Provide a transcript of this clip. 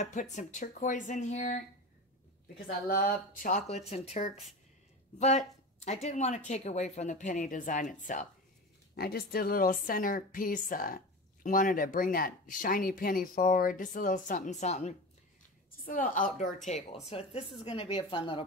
I put some turquoise in here because I love chocolates and Turks, but I didn't want to take away from the penny design itself. I just did a little center piece. Wanted to bring that shiny penny forward, just a little something, something. Just a little outdoor table. So this is going to be a fun little